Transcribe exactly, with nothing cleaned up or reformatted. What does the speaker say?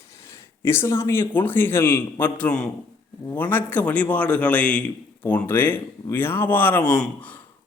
இஸ்லாமிய கொள்கைகள் மற்றும் வணக்க வழிபாடுகளை போன்றே வியாபாரமும்.